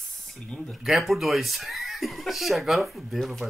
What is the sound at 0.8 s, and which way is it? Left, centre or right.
Speech, centre.